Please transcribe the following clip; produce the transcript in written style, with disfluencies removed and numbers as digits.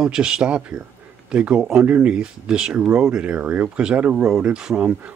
Don't just stop here. They go underneath this eroded area because that eroded from